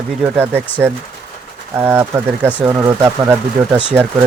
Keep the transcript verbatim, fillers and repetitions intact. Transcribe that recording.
ভিডিওটা দেখছেন, আপনাদের কাছে অনুরোধ, আপনারা ভিডিওটা শেয়ার করে।